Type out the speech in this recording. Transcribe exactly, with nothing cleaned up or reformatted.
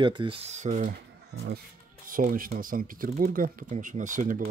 Привет из э, солнечного Санкт-Петербурга, потому что у нас сегодня было.